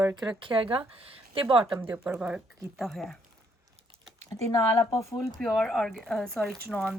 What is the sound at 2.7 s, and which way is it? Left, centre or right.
Speech, centre.